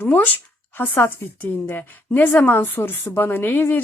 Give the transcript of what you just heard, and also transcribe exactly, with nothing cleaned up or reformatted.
Hasat bittiğinde. Ne zaman sorusu bana neyi verir?